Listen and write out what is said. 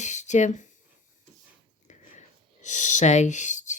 6.